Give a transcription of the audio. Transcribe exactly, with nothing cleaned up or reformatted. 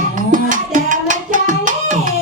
அட மச்சானே.